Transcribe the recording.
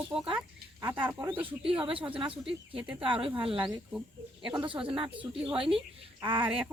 উপকার। আর তারপরে তো শুঁটি হবে, সজনা শুঁটি খেতে তো আরোই ভালো লাগে খুব। এখন তো সজনা শুঁটি হয়নি, আর এখন।